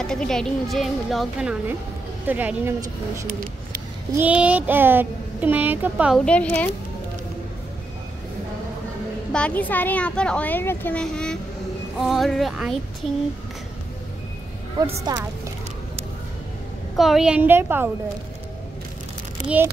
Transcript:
था कि डैडी मुझे व्लॉग बनाना है, तो डैडी ने मुझे परमिशन दी। ये टमाटर का पाउडर है। बाकी सारे यहाँ पर ऑयल रखे हुए हैं और I think what's that, coriander powder. ये।